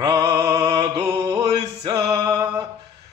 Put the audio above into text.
Радуйся.